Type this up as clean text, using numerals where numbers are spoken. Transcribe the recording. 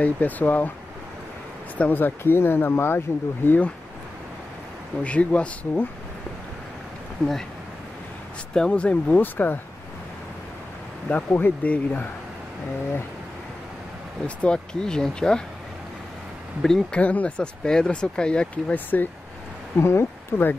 Aí, pessoal, estamos aqui, né, na margem do rio Mogi Guaçu, né? Estamos em busca da corredeira. Eu estou aqui, gente, ó, brincando nessas pedras. Se eu cair aqui vai ser muito legal.